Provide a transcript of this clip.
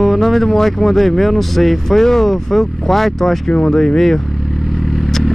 O nome do moleque que mandou e-mail, eu não sei. Foi o quarto, acho que me mandou e-mail.